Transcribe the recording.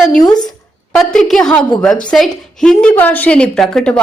News ಪತ್ರಿಕೆ ಹಾಗೂ website Hindi ಭಾಷೆಯಲ್ಲಿ ಪ್ರಕಟವಾಗುವ.